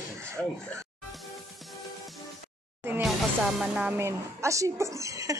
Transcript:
Sino yung kasama namin? Ah,